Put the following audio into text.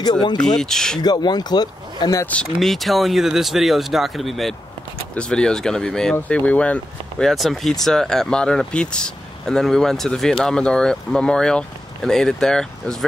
You get one clip. You got one clip, and that's me telling you that this video is not going to be made. This video is going to be made. No. We had some pizza at Modern Apizza, and then we went to the Vietnam Memorial and ate it there. It was very